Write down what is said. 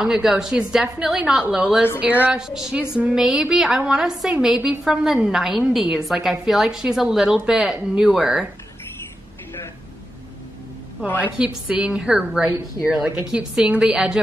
Ago. She's definitely not Lola's era. She's maybe, I want to say maybe from the 90s. Like, I feel like she's a little bit newer. Oh, I keep seeing her right here. Like, I keep seeing the edge